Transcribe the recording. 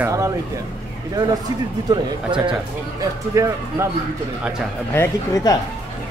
আড়াল এটা হলো সিটির ভিতরে। আচ্ছা। অ্যাস্টোরিয়া নাভির ভিতরে। আচ্ছা, ভাইয়া কি ক্রেতা?